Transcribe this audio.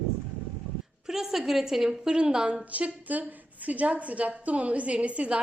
Pırasa gratenim fırından çıktı. Sıcak sıcak dumanı üzerine sizler.